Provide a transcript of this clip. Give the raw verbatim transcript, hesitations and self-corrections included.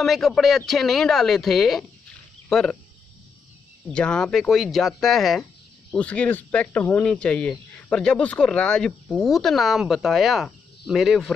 में कपड़े अच्छे नहीं डाले थे, पर जहाँ पे कोई जाता है उसकी रिस्पेक्ट होनी चाहिए। पर जब उसको राजपूत नाम बताया मेरे।